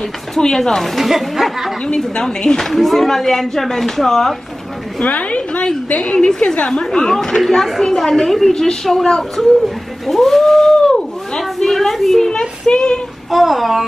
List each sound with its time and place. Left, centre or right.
0.4 s a woman's voice: centre
2.1 s a woman's voice: centre
2.7 s a woman's voice: centre
5.0 s a woman's voice: left; by 9.5 s centre
9.6 s a sound: centre
12.3 s speech: centre
13.3 s a woman's voice: centre